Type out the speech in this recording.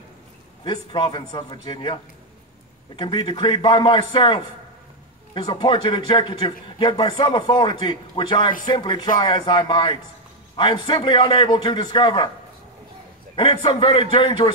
This province of Virginia, it can be decreed by myself, his appointed executive, yet by some authority which I am simply try as I might, I am simply unable to discover. And it's some very dangerous.